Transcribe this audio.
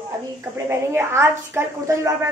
अभी कपड़े पहनेंगे। आज कल कुर्ता सलवार।